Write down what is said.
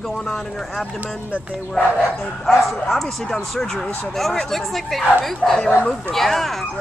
Going on in her abdomen that they've obviously done surgery, so they Oh, it looks like they removed it. They removed it. Yeah.